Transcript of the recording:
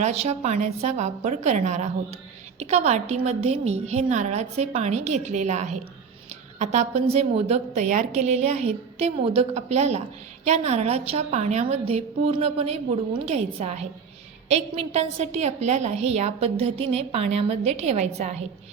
नारळाच्या पाण्याचा वापर करणार आहोत. एका वाटीमध्ये मी हे नारळाचे पाणी घेतलेलं आहे. आता आपण जे मोदक तयार केलेले आहेत ते मोदक आपल्याला या नारळाच्या पाण्यामध्ये पूर्णपणे बुडवून घ्यायचं आहे. 1 मिनिटांसाठी आपल्याला हे या पद्धतीने पाण्यामध्ये ठेवायचं आहे.